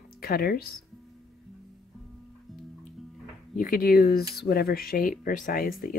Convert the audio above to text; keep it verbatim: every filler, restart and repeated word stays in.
cutters. You could use whatever shape or size that you